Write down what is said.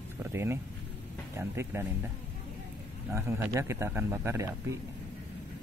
Seperti ini, cantik dan indah. Langsung saja kita akan bakar di api.